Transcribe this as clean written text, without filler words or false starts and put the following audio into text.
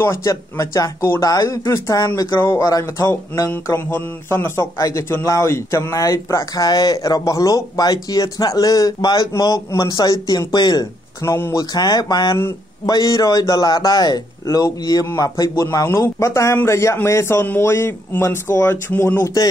ទាស់ចិត្តម្ចាស់គោលដៅគ្រឹះស្ថានមីក្រូហិរញ្ញវត្ថុនិងក្រុមហ៊ុនសន្តិសុខឯកជនឡើយ។ ចំណែកប្រាក់ខែរបស់លោកបែរជាថ្នាក់លើបើកមកមិនសូវទៀងពេល ក្នុងមួយខែបាន300ដុល្លារដែរ លោកយាម24ម៉ោងនោះ បើតាមរយៈមេ01មិនស្គាល់ឈ្មោះនោះទេ។